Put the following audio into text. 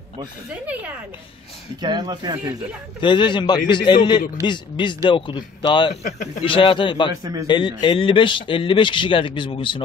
Boş ver. Size ne yani? Hikaye anlat yani teyze. Teyze, Teyzeciğim bak biz biz de 50 okuduk. Biz de okuduk. Daha iş hayatına bak Üniversite mezunuyuz 50, 55 kişi geldik biz bugün.